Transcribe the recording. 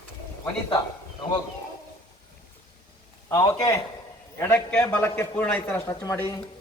ವನಿತಾ, ಹೋಗು. ಓಕೆ, ಎಡಕ್ಕೆ ಬಲಕ್ಕೆ ಪೂರ್ಣ ಈ ಥರ ಸ್ಟ್ರೆಚ್ ಮಾಡಿ.